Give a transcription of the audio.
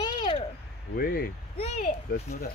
There. Where? There. That's not an